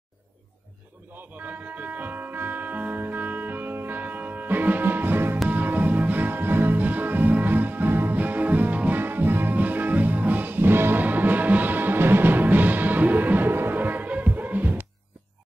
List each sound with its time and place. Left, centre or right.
1.4 s music: right
9.0 s music: right